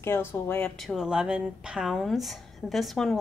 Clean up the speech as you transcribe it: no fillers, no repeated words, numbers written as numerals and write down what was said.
Scales will weigh up to 11 pounds. This one will